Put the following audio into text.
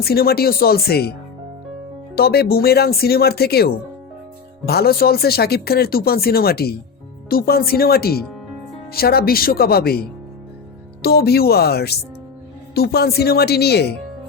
সিনেমাটিও চলছে। তবে বুমেরাং সিনেমার থেকেও ভালো চলছে শাকিব খানের তুফান সিনেমাটি। তুফান সিনেমাটি সারা বিশ্ব কাঁপাবে। তো ভিউয়ার্স, তুফান সিনেমাটি নিয়ে।